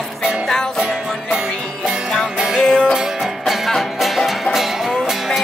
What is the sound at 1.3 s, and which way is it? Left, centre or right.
Music, centre.